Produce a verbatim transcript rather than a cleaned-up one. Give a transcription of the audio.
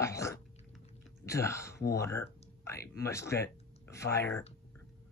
Ugh, water. I must get fire.